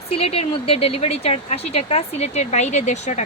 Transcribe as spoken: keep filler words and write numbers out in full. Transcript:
সিলেটের মধ্যে delivery charge আশি টাকা, সিলেটের বাইরে দেড়শো টাকা।